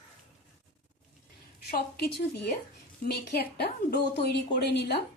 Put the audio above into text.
সব কিছু দিয়ে মেখে একটা ডো তৈরি করে নিলাম।